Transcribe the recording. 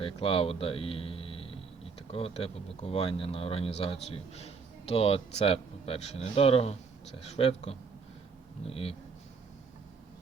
iCloud і такого типу блокування на організацію, то це, по-перше, недорого, це швидко. Ну і